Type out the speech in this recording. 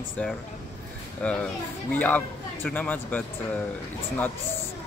There. We have tournaments, but it's not.